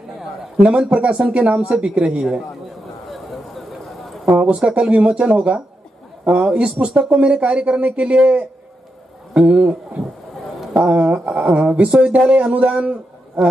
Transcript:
नमन प्रकाशन के नाम से बिक रही है। उसका कल विमोचन होगा। इस पुस्तक को मैंने कार्य करने के लिए विश्वविद्यालय अनुदान।